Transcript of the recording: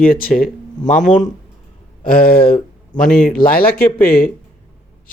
গিয়েছে। মামুন মানে লায়লাকে পেয়ে।